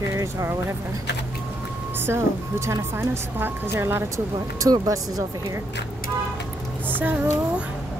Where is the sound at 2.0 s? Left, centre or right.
Right.